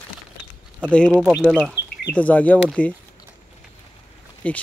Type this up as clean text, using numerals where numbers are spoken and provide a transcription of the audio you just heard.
आता हे रोप आपल्याला इथं जाग्यावरती.